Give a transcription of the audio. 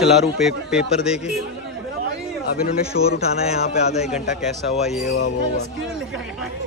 खिलारू paper दे के अब इन्होंने शोर उठाना है यहाँ पे आधा एक घंटा, कैसा हुआ, ये हुआ, वो हुआ।